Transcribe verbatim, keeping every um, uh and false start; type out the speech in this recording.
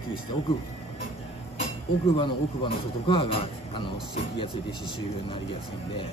して奥奥歯の奥歯の外側があの歯石がついて歯周病になりやすいんで。